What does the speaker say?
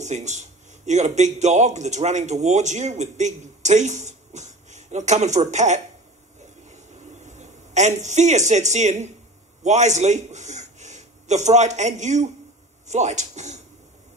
Things. You got a big dog that's running towards you with big teeth, not coming for a pat. And fear sets in, wisely, the fright, and you flight.